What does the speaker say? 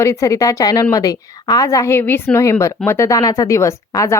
सरिता चॅनलमध्ये. आज आहे 20 नोव्हेंबर, मतदानाचा दिवस. आज.